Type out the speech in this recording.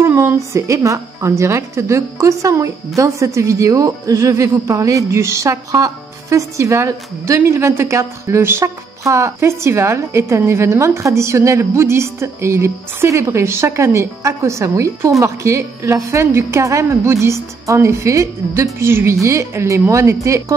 Tout le monde, c'est Emma en direct de Koh Samui. Dans cette vidéo, je vais vous parler du Chak Pra Festival 2024. Le Chak Pra Festival est un événement traditionnel bouddhiste et il est célébré chaque année à Koh Samui pour marquer la fin du carême bouddhiste. En effet, depuis juillet, les moines étaient